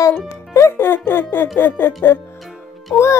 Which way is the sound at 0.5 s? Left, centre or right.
Left.